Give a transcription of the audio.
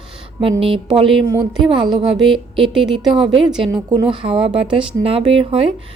মানে পলির মধ্যে ভালোভাবে এঁটে দিতে হবে যেন কোনো হাওয়া বাতাস না বের হয়।